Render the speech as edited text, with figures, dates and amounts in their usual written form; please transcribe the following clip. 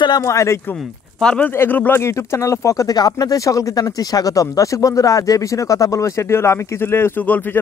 আসসালামু আলাইকুম, Parvez agro blog YouTube চ্যানেলের পক্ষ থেকে আপনাদের সকলকে জানাচ্ছি স্বাগতম। দর্শক বন্ধুরা, যে বিষয়ে কথা বলবো সেটি হলো আমি কিছু লেচু গোলফিশের।